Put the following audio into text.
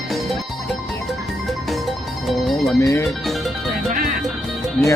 โอ้วันนี้ สวยมาก มี